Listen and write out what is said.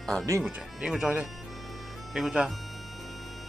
あ、リンゴちゃん、リンゴちゃんおいで。リンゴちゃん。